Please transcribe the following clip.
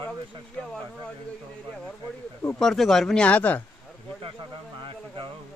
ऊ पर चाहिँ घर पनि आयो त।